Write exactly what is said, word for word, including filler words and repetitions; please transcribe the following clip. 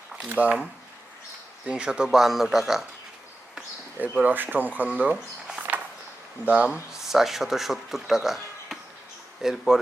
দাম তিনশত বাহান্ন টাকা। এরপর অষ্টম খণ্ড, দাম চারশত সত্তর টাকা। এরপর।